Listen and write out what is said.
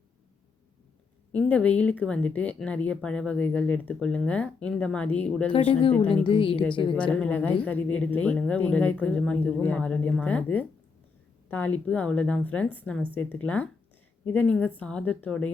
இந்த வெயிலுக்கு வந்துட்டு நிறைய பழ வகைகள் எடுத்துக்கொள்ளுங்க. இந்த மாதிரி உடல் கடுகு, உளுந்து இடித்து வரமிளகாய், கறிவேப்பிலை கொள்ளுங்க. உடலுக்கு கொஞ்சமாக மிகவும் ஆரோக்கியமானது. தாளிப்பு அவ்வளோதான் ஃப்ரெண்ட்ஸ், நம்ம சேர்த்துக்கலாம். இதை நீங்கள் சாதத்தோடையும்.